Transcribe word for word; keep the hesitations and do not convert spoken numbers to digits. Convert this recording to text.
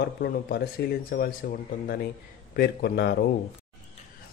మార్పులను పరిశీలించవలసి ఉంటుందని పేర్కొన్నారు.